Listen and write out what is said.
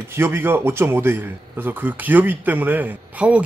기어비가 5.5대 1. 그래서 그 기어비 때문에 파워.